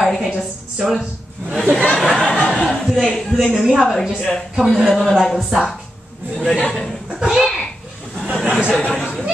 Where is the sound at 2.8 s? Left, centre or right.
Centre.